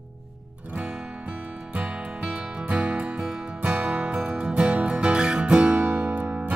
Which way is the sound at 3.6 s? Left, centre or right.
Right.